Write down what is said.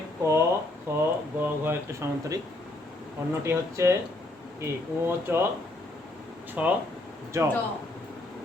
ক খ গ ঘ একটা সামান্তরিক, অন্যটি হচ্ছে কি উ চ ছ জ। জ।